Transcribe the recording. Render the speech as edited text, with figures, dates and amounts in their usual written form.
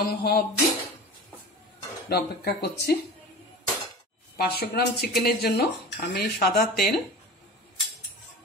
হওয়া অবধি অপেক্ষা করছি। 500 গ্রাম চিকেনের জন্য আমি সাদা তেল।